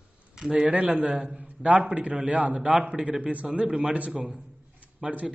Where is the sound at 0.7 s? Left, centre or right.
Right.